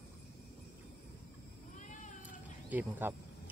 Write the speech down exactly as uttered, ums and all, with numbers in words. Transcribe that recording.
อิ่มครับ